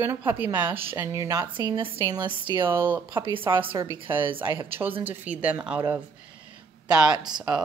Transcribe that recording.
In a puppy mesh, and you're not seeing the stainless steel puppy saucer because I have chosen to feed them out of that.